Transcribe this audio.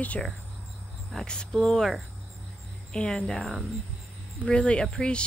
Explore, and really appreciate.